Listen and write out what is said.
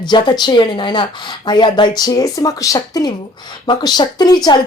జత చేయండి నాయన. అయ్యా దయచేసి మాకు శక్తినివ్వు, మాకు శక్తిని చాలు.